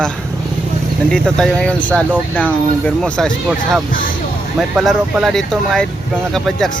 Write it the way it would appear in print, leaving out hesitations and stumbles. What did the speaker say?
Nandito tayo ngayon sa loob ng Vermosa Sports Hubs. May palaro pala dito mga kapadyaks.